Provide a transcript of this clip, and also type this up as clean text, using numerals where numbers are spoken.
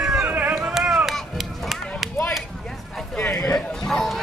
Help him out. White.